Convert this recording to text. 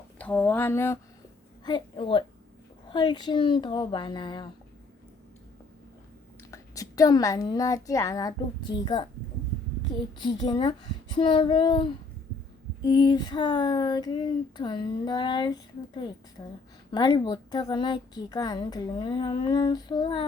더하면 훨씬 더 많아요. 직접 만나지 않아도 기계나 신호로 의사를 전달할 수도 있어요. 말을 못하거나 귀가 안 들리는 사람은 수화.